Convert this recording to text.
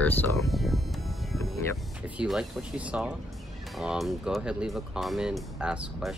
So, yep. If you liked what you saw, go ahead, leave a comment, ask questions.